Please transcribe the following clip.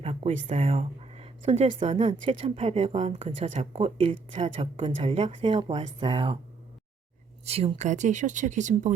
받고 있어요. 손절선은 7,800원 근처 잡고 1차 접근 전략 세워보았어요. 지금까지 쇼츠 기준봉.